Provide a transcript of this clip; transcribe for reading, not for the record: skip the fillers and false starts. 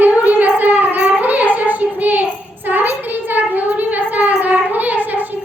घेऊन बसा गाठले अशा शिखरे, सावित्रीचा घेऊन बसा गाठले अशा.